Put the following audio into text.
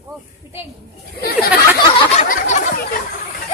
Oh, पिटेगी।